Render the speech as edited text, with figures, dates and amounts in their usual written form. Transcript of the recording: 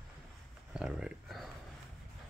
All right.